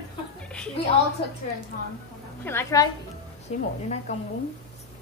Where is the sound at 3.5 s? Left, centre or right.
Centre.